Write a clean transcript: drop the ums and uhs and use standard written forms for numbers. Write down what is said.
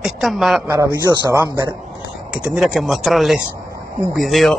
Es tan maravillosa Bamberg que tendría que mostrarles un video